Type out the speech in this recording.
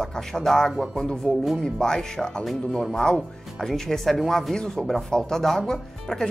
Da caixa d'água, quando o volume baixa além do normal, a gente recebe um aviso sobre a falta d'água para que a